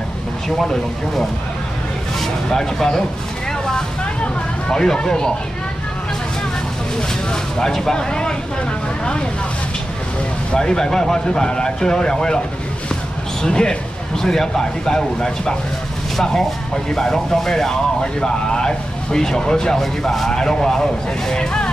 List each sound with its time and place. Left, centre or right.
2.1 s a sound: centre
4.6 s speech: centre
7.5 s speech: centre
10.5 s speech: centre
13.4 s speech: centre